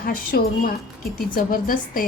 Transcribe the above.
हा शोरमा किती जबरदस्त.